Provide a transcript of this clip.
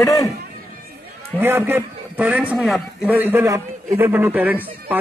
ये आपके पेरेंट्स नहीं, आप इधर, इधर, आप इधर बनो पेरेंट्स।